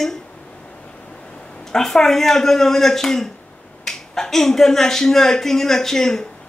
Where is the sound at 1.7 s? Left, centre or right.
Centre.